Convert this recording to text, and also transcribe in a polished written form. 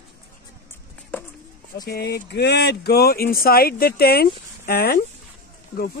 Okay, good. Go inside the tent and go.